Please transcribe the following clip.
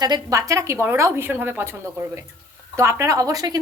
বাচ্চারা কি বড়রাও ভীষণভাবে পছন্দ করবে। তো আপনারা অবশ্যই।